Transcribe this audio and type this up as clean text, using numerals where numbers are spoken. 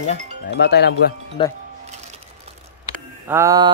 Nhá. Đấy, bao tay làm vườn đây.